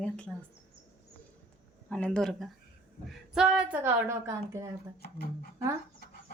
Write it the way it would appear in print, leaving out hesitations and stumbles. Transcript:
घेतला असता. आणि दुर्गा चोळायचं का हो डोका आणते एकदा? हा.